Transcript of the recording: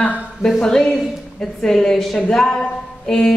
בפריז, אצל שאגאל.